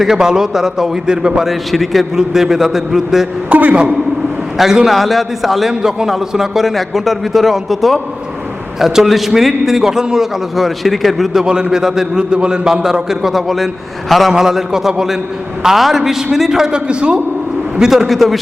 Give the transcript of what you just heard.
থেকে ভালো তারা তাওহীদের ব্যাপারে, শিরিকের বিরুদ্ধে, বেদাতের বিরুদ্ধে খুবই ভালো। একজন আহলে হাদিস আলেম যখন আলোচনা করেন, 1 ঘন্টার ভিতরে অন্তত 40 মিনিট তিনি গঠনমূলক আলোচনা করেন, শিরিকের বিরুদ্ধে বলেন, বেদাতের বিরুদ্ধে বলেন, বান্দার হকের কথা বলেন, হারাম হালালের কথা বলেন, আর 20 মিনিট হয়তো কিছু বিতর্কিত।